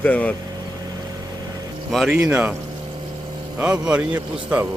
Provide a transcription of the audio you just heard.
Temat. Marina. A w marinie pustawo.